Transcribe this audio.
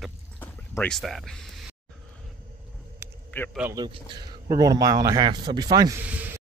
To brace that. Yep, that'll do. We're going a mile and a half. That'll be fine.